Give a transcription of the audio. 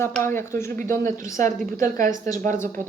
Zapach, jak ktoś lubi Donne Trussardi, butelka jest też bardzo podobna.